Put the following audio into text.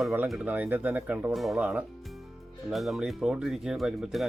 വെള്ളം കിട്ടുന്നതാണ്. അതിന്റെ തന്നെ കിണർ വെള്ളമുള്ളതാണ്. എന്നാൽ നമ്മൾ ഈ പ്ലോട്ടിലേക്ക് വരുമ്പോഴത്തേന്.